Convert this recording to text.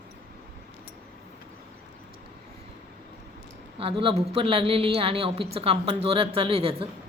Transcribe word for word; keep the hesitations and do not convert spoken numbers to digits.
आदूला भूक पण लागलेली आणि ऑफिसचं काम पण जोरात चालू आहे त्याचं.